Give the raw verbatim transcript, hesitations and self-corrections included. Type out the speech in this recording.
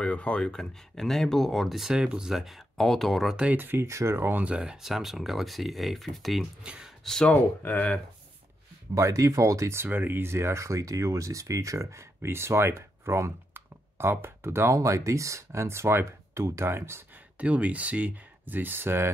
You how you can enable or disable the auto rotate feature on the Samsung Galaxy A fifteen. So uh, by default it's very easy actually to use this feature. We swipe from up to down like this and swipe two times till we see this uh,